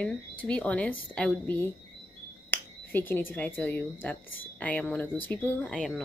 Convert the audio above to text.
To be honest, I would be faking it if I tell you that I am one of those people. I am not.